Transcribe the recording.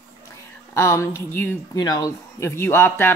You know, if you opt out